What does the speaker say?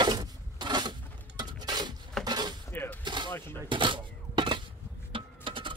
بیا، ماشاءالله.